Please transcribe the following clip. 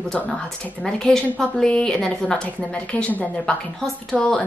People don't know how to take the medication properly, and then if they're not taking the medication, then they're back in hospital, and